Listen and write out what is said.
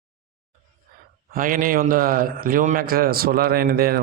ಹಾಗೆಯೇ ಈ ಒಂದು ಲಿಯೋಮ್ಯಾಕ್ಸ್ ಸೋಲಾರ್ ಏನಿದೆ.